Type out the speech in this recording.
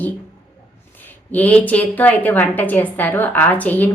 ఏ చేత్తో అయితే వంట చేస్తారో ఆ చెయ్యిని.